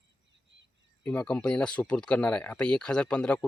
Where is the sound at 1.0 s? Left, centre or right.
Left.